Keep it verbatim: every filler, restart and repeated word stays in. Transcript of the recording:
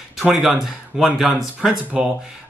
twenty guns, one guns principle.